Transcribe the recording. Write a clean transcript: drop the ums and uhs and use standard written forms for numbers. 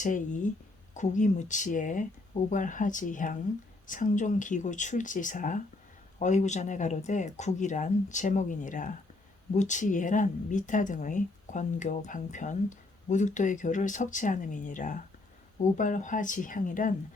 제2 국이무치의 우발화지향 상종기구 출지사 어이구전에 가로되 국이란 제목이니라. 무치예란 미타 등의 권교 방편 무득도의 교를 섞지 않음이니라. 우발화지향이란.